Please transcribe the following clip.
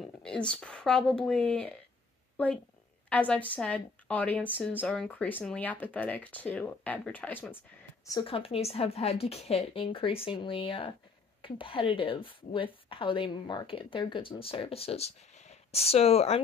is probably, like, as I've said, audiences are increasingly apathetic to advertisements. So companies have had to get increasingly competitive with how they market their goods and services. So I'm